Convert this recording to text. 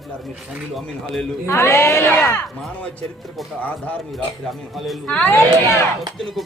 మీరు ధన్యులు. ఆమేన్, హల్లెలూయా. మానవ చరిత్రకు ఒక ఆధారం ఈ రాత్రి. ఆమేన్, హల్లెలూయా. భక్తునికి.